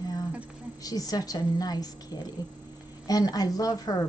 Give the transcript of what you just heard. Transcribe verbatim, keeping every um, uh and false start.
Yeah. That's okay. She's such a nice kitty. And I love her.